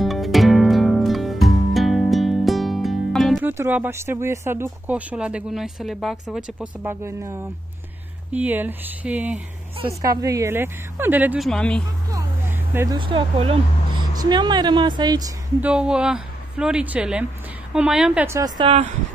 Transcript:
Am umplut roaba și trebuie să aduc coșul ăla de gunoi să le bag, să văd ce pot să bag în el și să scap de ele. Unde le duci, mami? Le duci tu acolo? Și mi-au mai rămas aici două floricele. O mai am pe aceasta.